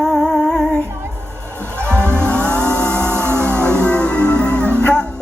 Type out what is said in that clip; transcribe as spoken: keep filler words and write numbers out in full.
ถ้า